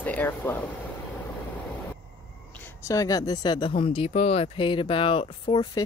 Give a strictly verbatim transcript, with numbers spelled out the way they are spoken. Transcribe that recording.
The airflow. So I got this at the Home Depot. I paid about four fifty.